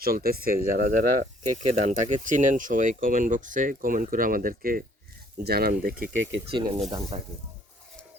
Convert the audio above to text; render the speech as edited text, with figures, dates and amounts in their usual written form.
চলতেছে। যারা যারা কে কে ধানটাকে চিনেন সবাই কমেন্ট বক্সে কমেন্ট করে আমাদেরকে জানান, দেখি কে কে চিনেন এই ধানটাকে।